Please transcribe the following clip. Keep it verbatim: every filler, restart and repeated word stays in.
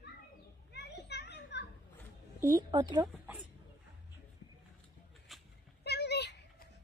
Y otro así.